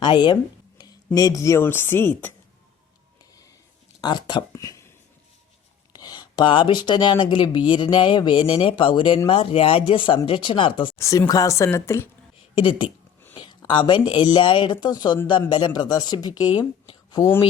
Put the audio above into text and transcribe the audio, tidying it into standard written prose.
അയം നിര്യോത്സീത്. അർത്ഥം: പാപിഷ്ഠനാണെങ്കിലും വീരനായ വേനനെ പൗരന്മാർ രാജ്യസംരക്ഷണാർത്ഥം സിംഹാസനത്തിൽ ഇരുത്തി. അവൻ എല്ലായിടത്തും സ്വന്തം ബലം പ്രദർശിപ്പിക്കുകയും ഭൂമി.